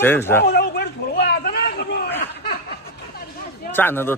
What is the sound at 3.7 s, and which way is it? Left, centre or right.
Speech, centre.